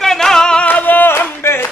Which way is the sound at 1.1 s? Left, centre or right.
Left.